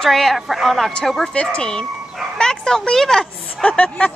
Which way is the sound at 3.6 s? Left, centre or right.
Left.